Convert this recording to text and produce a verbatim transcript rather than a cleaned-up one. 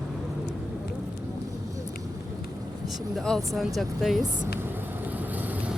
Şimdi Alsancak'tayız.